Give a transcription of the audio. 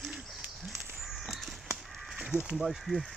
Hier zum Beispiel.